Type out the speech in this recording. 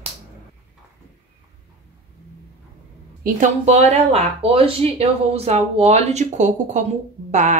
Então, bora lá! Hoje eu vou usar o óleo de coco como base.